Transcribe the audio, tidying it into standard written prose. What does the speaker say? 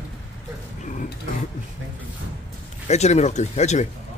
Échale, mi Rocky, échale.